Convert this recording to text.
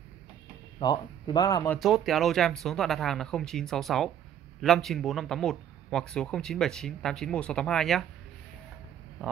Đó, thì bác nào mà chốt thì alo cho em, số điện thoại đặt hàng là 0966 594 581 hoặc số 0979 891 682 nhé.